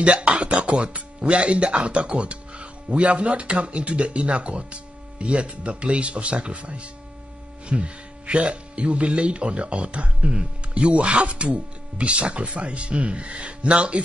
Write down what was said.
The outer court, we are in the outer court. We have not come into the inner court yet, the place of sacrifice. Here, you will be laid on the altar. You will have to be sacrificed. Now, if